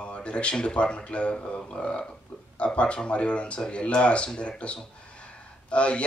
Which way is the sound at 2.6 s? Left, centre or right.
Left.